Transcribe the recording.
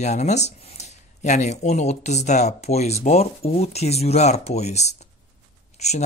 Deganimiz, ya'ni 10:30da poyezd bor, u tezyurar poyezd.